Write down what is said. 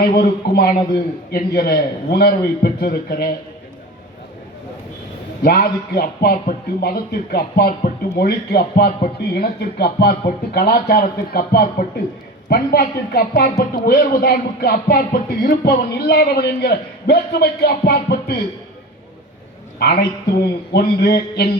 அனைவருக்குமானது என்கிற உணர்வை பெற்றிருக்கிற, ஜாதிக்கு அப்பாற்பட்டு, மதத்திற்கு அப்பாற்பட்டு, மொழிக்கு அப்பாற்பட்டு, இனத்திற்கு அப்பாற்பட்டு, கலாச்சாரத்திற்கு அப்பாற்பட்டு, பண்பாட்டிற்கு அப்பாற்பட்டு, உயர்வு தாழ்வுக்கு அப்பாற்பட்டு, இருப்பவன் இல்லாதவன் என்கிற வேற்றுமைக்கு அப்பாற்பட்டு அனைத்தும் ஒன்றே.